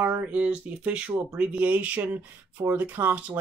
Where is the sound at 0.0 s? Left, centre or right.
Right.